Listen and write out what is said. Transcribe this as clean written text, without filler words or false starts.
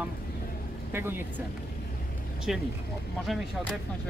Tego nie chcemy. Czyli możemy się odepchnąć.